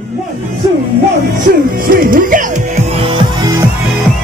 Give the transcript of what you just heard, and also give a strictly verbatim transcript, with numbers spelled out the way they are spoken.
One, two, one, two, three, here we go!